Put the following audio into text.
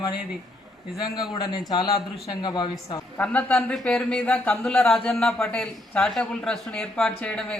అనేది నిజంగా కూడా నేను చాలా అదృష్టంగా భావిస్తాను. కన్న తండ్రి పేరు మీద కందుల రాజన్న పటేల్ చారిటబుల్ ట్రస్ట్ను ఏర్పాటు చేయడమే.